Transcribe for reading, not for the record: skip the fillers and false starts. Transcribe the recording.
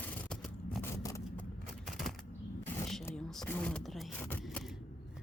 Siya yung snow na dry.